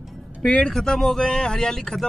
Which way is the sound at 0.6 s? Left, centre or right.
Centre.